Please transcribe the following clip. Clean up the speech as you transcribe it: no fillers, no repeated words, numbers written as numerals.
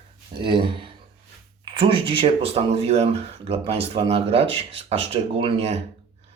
Cóż dzisiaj postanowiłem dla Państwa nagrać, a szczególnie